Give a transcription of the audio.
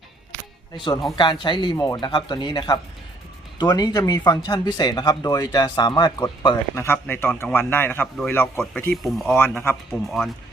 ในส่วนของการใช้รีโมทนะครับตัวนี้นะครับ ตัวนี้จะมีฟังก์ชันพิเศษนะครับ โดยจะสามารถกดเปิดนะครับในตอนกลางวันได้นะครับ โดยเรากดไปที่ปุ่ม on นะครับ ปุ่ม on.